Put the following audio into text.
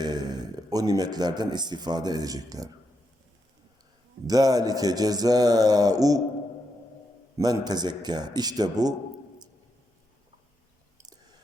O nimetlerden istifade edecekler. ذَٰلِكَ cezâ'u men tezekkâ. İşte bu.